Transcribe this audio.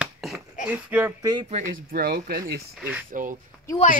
If your paper is broken, is all You are.